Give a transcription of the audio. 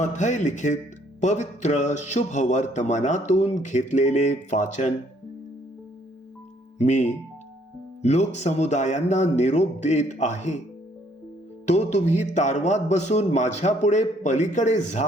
मथय लिखित पवित्र शुभवर्तमानातून घेतलेले वाचन. मी लोकसमुदायांना निरोप देत आहे, तो तुम्ही तारवात बसून माझ्यापुढे पलीकडे जा.